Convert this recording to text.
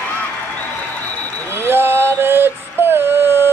Yannick Smith.